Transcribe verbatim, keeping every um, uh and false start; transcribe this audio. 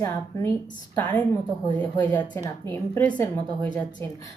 আপনি স্টারের মতো হয়ে হয়ে যাচ্ছেন, আপনি এমপ্রেসের মতো হয়ে যাচ্ছেন।